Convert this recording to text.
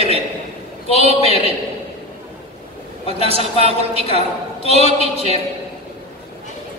Co-parent. Pag nasa faculty ka, co-teacher.